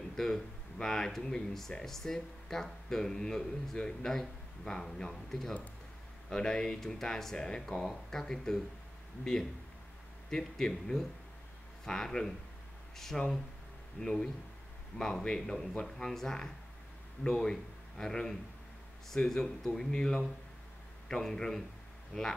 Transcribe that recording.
Từ và chúng mình sẽ xếp các từ ngữ dưới đây vào nhóm thích hợp. Ở đây chúng ta sẽ có các cái từ biển, tiết kiệm nước, phá rừng, sông, núi, bảo vệ động vật hoang dã, đồi, rừng, sử dụng túi ni lông, trồng rừng, lãng.